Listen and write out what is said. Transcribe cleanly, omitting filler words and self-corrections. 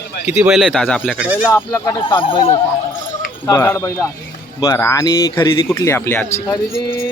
किती बैल आहेत आज आपल्याकडे? बैल आपल्याकडे सात बैल आहेत. सात आठ बैल आहेत. बरं, आणि खरेदी कुठली आहे आपली आजची? खरेदी.